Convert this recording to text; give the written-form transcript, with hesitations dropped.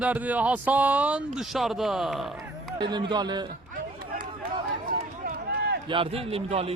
Gönderdi. Hasan dışarıda. Elle müdahale. Yerde elle müdahale.